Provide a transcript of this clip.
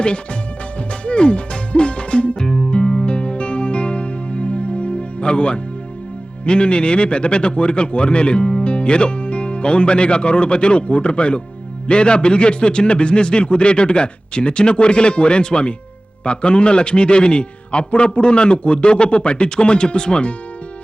Best. భగవాన్, నిన్ను నేనేమీ పెద్ద పెద్ద కోరికలు కోరనేలేదు. ఏదో కౌన్ బనేగా కరోడ్పతిలో 1 కోటి రూపాయలు లేదా బిల్ గేట్స్ తో చిన్న బిజినెస్ డీల్ కుదిరేటట్టుగా చిన్న చిన్న కోరికలే కోరాను స్వామి. పక్కనున్న లక్ష్మీదేవిని అప్పుడప్పుడు నన్ను కొద్దో గొప్ప పట్టించుకోమని చెప్పు స్వామి.